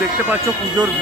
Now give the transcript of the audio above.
দেখতে পাচ্ছ পুজোর।